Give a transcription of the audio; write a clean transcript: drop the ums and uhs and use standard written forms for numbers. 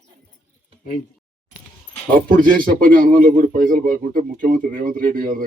అప్పుడు చేసిన పని హనుమాన్ల గుడి పైసలు బాగుంటే ముఖ్యమంత్రి రేవంత్ రెడ్డి గారి.